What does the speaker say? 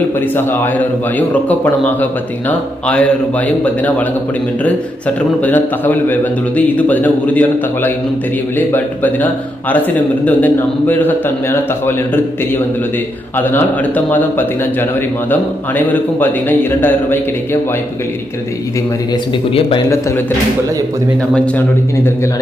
பரிசாக 1000 ரூபாயும் ரொக்கப்பணமாக பார்த்தீங்கன்னா 1000 ரூபாயும் பார்த்தீங்கன்னா வழங்கப்படும் என்று சற்று முன் பார்த்தீங்கன்னா தகவல் வந்துள்ளது. இது பார்த்தீங்கன்னா உறுதியான தகவலாக இன்னும் தெரியவில்லை. பட் பார்த்தீங்கன்னா அரசிடமிருந்து வந்து நம்பகத்தன்மையான தகவல் என்று தெரிய வந்துள்ளது. அதனால் அடுத்த மாதம் பார்த்தீங்கன்னா ஜனவரி மாதம் அனைவருக்கும் பார்த்தீங்கன்னா 2000 ரூபாய் கிடைக்க வாய்ப்புகள் இருக்கிறது. இதே மாதிரி ரேஷனுக்குரிய பயனுள்ள தகவலை தெரிந்து கொள்ள எப்போதுமே நம்ம சேனலோடு இணைந்திருங்கள்.